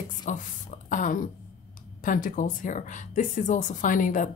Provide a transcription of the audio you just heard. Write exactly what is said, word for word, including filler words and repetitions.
Six of um, Pentacles here. This is also finding that.